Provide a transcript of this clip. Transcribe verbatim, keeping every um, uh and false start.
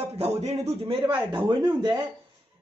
ढाऊ देने तुझे मेरे भाई ढाऊ नहीं होंगे।